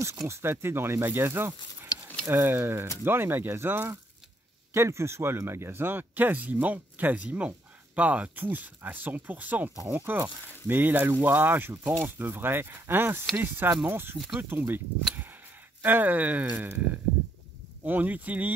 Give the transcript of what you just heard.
Constaté dans les magasins, quel que soit le magasin, quasiment, pas tous à 100%, pas encore, mais la loi, je pense, devrait incessamment sous peu tomber. On utilise